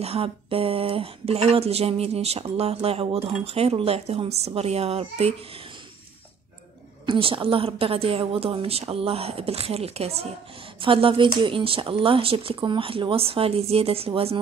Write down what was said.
لها بالعوض الجميل ان شاء الله. الله يعوضهم خير والله يعطيهم الصبر يا ربي. ان شاء الله ربي غادي يعوضهم ان شاء الله بالخير الكثير. في هذا الفيديو ان شاء الله جبت لكم واحد الوصفة لزيادة الوزن.